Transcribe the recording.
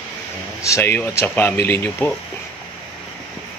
Sa iyo at sa family niyo po.